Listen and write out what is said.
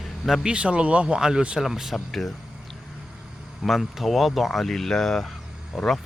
Nabi SAW bersabda, "Man tawadha'a lillah.